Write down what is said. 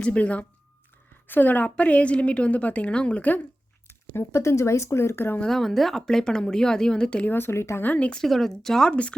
Eligible தான். So இதோட upper age limit வந்து பார்த்திங்கன்னா உங்களுக்கு 35 வயசுக்குள்ளே இருக்கிறவங்க தான் வந்து அப்ளை பண்ண முடியும். அதையும் வந்து தெளிவாக சொல்லிட்டாங்க. நெக்ஸ்ட் இதோட ஜாப்.